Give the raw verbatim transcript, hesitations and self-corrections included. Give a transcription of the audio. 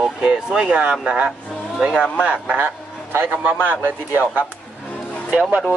อเค สวยงามนะฮะสวยงามมากนะฮะใช้คำว่ามากเลยทีเดียวครับ เดี๋ยวมาดู